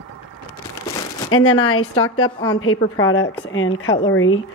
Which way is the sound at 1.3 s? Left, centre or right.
Left.